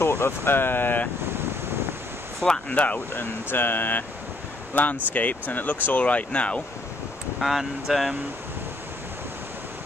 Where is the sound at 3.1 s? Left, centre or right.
Left.